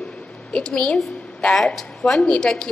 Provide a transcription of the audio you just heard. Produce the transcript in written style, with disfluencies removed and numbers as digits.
It means that 1 meter